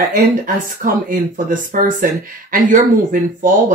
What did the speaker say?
An end has come in for this person, and you're moving forward.